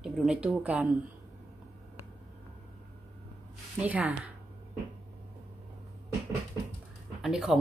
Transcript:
เดี๋ยวไปดูในตู้กัน นี่ค่ะ อันนี้ของ